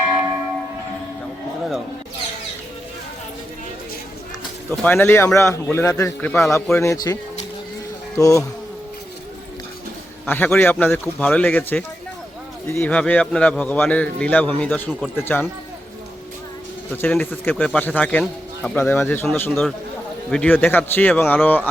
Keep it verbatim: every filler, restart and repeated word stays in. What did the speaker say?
তো ফাইনালি আমরা ভোলেনাথের কৃপা লাভ করে নিয়েছি। তো আশা করি আপনাদের খুব ভালো লেগেছে। যদি এভাবে আপনারা ভগবানের লীলাভূমি দর্শন করতে চান তো চ্যানেলটি সাবস্ক্রাইব করে পাশে থাকেন। আপনাদের মাঝে সুন্দর সুন্দর ভিডিও দেখাচ্ছি এবং আরও।